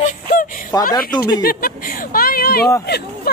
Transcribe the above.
Father to be. Oi, oi.